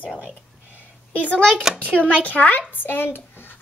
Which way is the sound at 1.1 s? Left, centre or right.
Left.